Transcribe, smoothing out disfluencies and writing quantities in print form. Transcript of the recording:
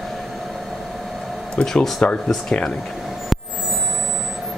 which will start the scanning.